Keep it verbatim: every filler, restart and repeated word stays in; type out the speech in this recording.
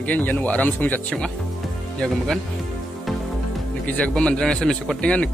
Gen ian waram song jatchionga. Ia gimikan. Nikgijagipa manderangsa mesokotenga.